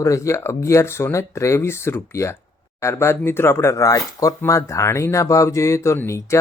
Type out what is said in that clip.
રહ્યા 1123 રૂપિયા. ત્યારબાદ મિત્રો, આપણે રાજકોટમાં ધાણીના ભાવ જોઈએ તો નીચા.